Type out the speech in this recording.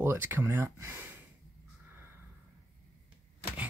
All that's coming out. And